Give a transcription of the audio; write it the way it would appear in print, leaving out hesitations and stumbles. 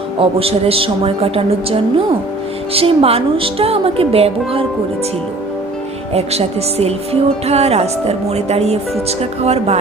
অবসরের সময় কাটানোর জন্য সেই মানুষটা আমাকে ব্যবহার করেছিল। একসাথে সেলফি ওঠা, রাস্তার মোড়ে দাঁড়িয়ে ফুচকা খাওয়ার।